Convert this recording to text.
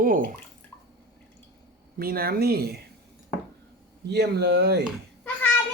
มีน้ำนี่ เยี่ยมเลย นะคะ